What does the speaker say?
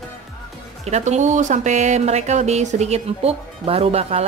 Kita tunggu sampai mereka lebih sedikit empuk, baru bakalan.